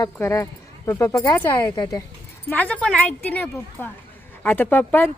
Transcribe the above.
करा, पण पप्पा कायच आहे का त्या? माझं पण ऐकते नाही पप्पा. आता पप्पा.